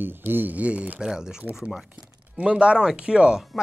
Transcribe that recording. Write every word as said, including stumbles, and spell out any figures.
Ih, ih, pera aí, deixa eu confirmar aqui. Mandaram aqui, ó.